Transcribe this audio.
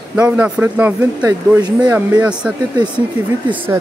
9 na frente, 92, 66, 75 e 27.